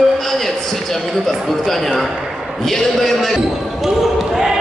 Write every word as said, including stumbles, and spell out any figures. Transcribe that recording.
Wyrównanie, trzecia minuta spotkania, jeden do jednego.